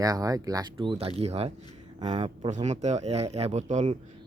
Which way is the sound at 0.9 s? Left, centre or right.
Right.